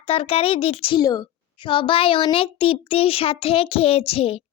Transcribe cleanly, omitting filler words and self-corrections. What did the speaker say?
তরকারি দিচ্ছিল। সবাই অনেক তৃপ্তির সাথে খেয়েছে।